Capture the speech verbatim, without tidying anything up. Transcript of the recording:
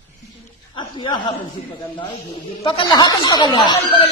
अब तू यहाँ हाथ से पकड़ ला। पकड़ ले, हाथ पकड़ ले।